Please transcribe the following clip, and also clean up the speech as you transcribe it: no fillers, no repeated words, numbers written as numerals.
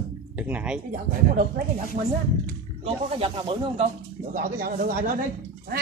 Đừng nại. Cái giật không có được, lấy cái giật mình á. Cô có cái giật nào bự nữa không cô? Được rồi, cái giật là được rồi, lên đi.